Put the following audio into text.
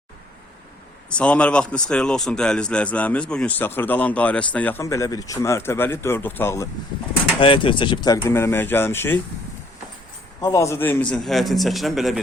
Salam, hər vaxtınız xeyirli olsun dəyərli izləyicilərimiz. Bu gün sizə Xırdalan dairəsinə yaxın belə bir 2 mərtəbəli 4 otaqlı həyət ev çəkib təqdim eləməyə gəlmişik. Hal-hazırda evimizin həyətini çəkirəm, belə bir.